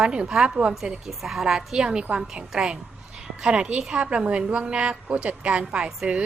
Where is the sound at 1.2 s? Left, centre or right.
Centre; by 5.9 s right.